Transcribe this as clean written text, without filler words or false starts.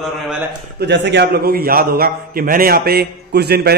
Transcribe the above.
होने वाला है। तो जैसे कि आप लोगों को याद होगा कि मैंने यहाँ पे कुछ दिन पहले।